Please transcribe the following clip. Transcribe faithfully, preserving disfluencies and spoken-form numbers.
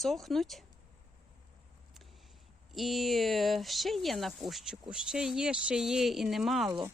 Сохнуть. І ще є на кущику, ще є, ще є і немало.